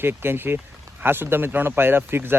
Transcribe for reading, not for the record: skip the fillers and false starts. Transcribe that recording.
81 हा सुद्धा मित्रांनो पायरा फिक्स.